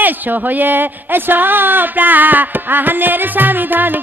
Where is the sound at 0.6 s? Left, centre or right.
Right.